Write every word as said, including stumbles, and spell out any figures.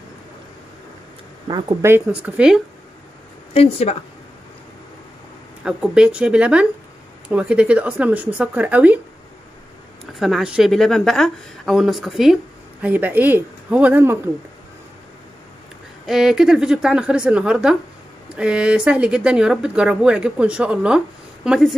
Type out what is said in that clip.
مع كوباية نسكافيه انسي بقى، أو كوباية شاي بلبن. هو كده كده أصلا مش مسكر قوي، فمع الشاي بلبن بقى أو النسكافيه هيبقى إيه، هو ده المطلوب. آه كده الفيديو بتاعنا خلص النهارده. آه سهل جدا، يا رب تجربوه ويعجبكم ان شاء الله، وما تنسوا.